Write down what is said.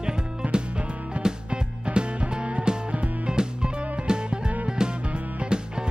Yeah.